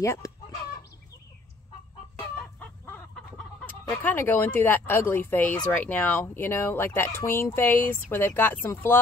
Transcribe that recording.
Yep. They're kind of going through that ugly phase right now, you know, like that tween phase where they've got some fluff.